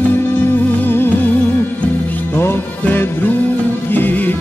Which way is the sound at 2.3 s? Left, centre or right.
Left.